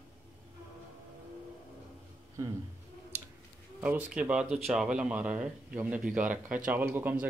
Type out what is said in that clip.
अब उसके बाद जो चावल हमारा है जो हमने भिगा रखा है, चावल को कम से